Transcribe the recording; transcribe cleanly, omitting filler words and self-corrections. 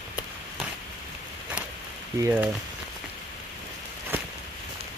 Yeah.